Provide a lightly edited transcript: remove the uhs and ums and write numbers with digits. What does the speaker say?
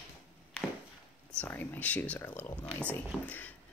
Sorry, my shoes are a little noisy.